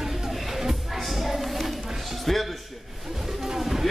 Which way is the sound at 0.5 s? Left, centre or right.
Centre.